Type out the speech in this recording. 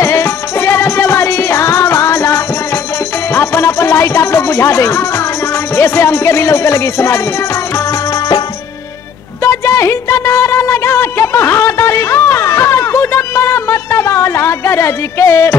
शेर देवरिया वाला। अपन अपन लाइट आप लोग बुझा दें, ऐसे हमके भी लौके लगी समाज में। तो जय हिंद नारा लगा के बहादुर कूद पड़ा मत वाला गरज के।